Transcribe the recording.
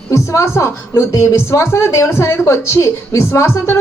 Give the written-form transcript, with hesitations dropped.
విశ్వాసం. నువ్వు విశ్వాసంతో దేవుని సన్నిధికి వచ్చి విశ్వాసంతో.